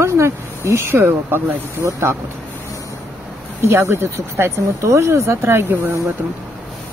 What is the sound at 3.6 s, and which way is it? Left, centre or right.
Speech, right.